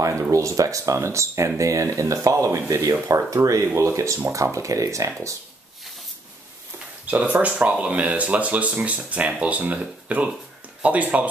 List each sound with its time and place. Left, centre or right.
0.0 s speech: right
1.6 s speech: right
2.3 s speech: right
7.3 s speech: right